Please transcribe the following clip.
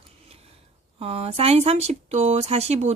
사인 30도, 45도.